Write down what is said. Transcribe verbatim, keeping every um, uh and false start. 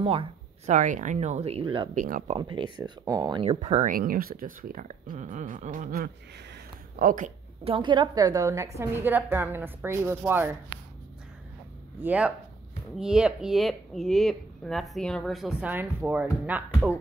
More. Sorry, I know that you love being up on places. Oh, and you're purring. You're such a sweetheart. Mm-mm-mm. Okay, don't get up there, though. Next time you get up there, I'm gonna spray you with water. Yep, yep, yep, yep. And that's the universal sign for not